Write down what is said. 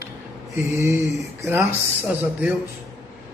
E graças a Deus.